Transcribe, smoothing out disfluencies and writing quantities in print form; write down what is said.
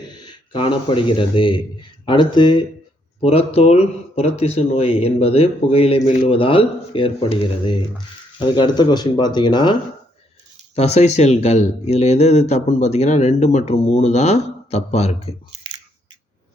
காணப்படுகிறது. அடுத்து புறத்தோல் புறத்திசு நோய் என்பது புகையிலை மெல்லுவதால் ஏற்படுகிறது. அதுக்கு அடுத்த கொஸ்டின் பார்த்தீங்கன்னா தசை செல்கள். இதில் எது எது தப்புன்னு பார்த்தீங்கன்னா 2 மற்றும் 3 தான் தப்பாக இருக்குது.